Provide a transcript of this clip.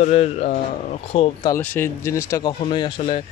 ক্ষোভ, তাহলে সেই জিনিসটা কখনোই আসলে।